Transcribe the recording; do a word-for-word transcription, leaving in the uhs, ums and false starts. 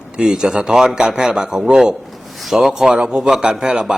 ที่จะสะท้อนการแพร่ระบาดของโรค ศบคเราพบว่าการแพร่ระบาด